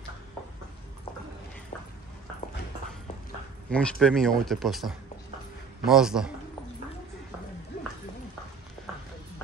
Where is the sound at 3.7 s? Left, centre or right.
Centre.